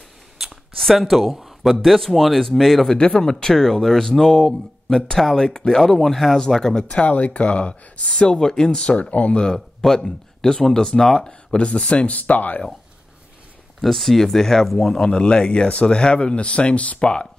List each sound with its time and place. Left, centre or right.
0.7 s speech: centre
2.9 s speech: centre
7.0 s speech: left; by 8.8 s centre
9.1 s speech: left
9.4 s speech: centre
11.5 s speech: left
13.7 s speech: centre
15.0 s speech: left
17.0 s speech: left